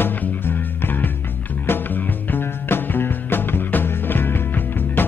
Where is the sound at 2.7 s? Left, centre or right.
Left.